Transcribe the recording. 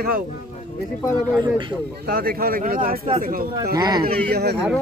খাও, বেশি পারা তাড়াতাড়ি খাওয়া লাগবে না তো, আস্তে আস্তে খাও। হ্যাঁ। ইয়ে হয়ে যাবে।